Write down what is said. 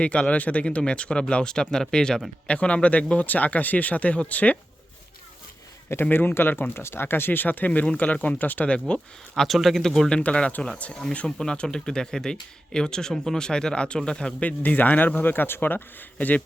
এই কালারের সাথে কিন্তু ম্যাচ করা ব্লাউজটা আপনারা পেয়ে যাবেন। এখন আমরা দেখব হচ্ছে আকাশির সাথে হচ্ছে এটা maroon colour contrast, আকাশির সাথে মেরুন কালার কন্ট্রাস্টটা দেখবো। আঁচলটা কিন্তু গোল্ডেন কালার আঁচল আছে। আমি সম্পূর্ণ আঁচলটা একটু দেখাই দিই। এই হচ্ছে সম্পূর্ণ শাড়িটার আঁচলটা থাকবে ডিজাইনারভাবে কাজ করা। এই যে।